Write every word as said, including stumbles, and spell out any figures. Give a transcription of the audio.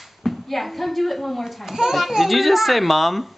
Yeah, come do it one more time. Did you just say mom?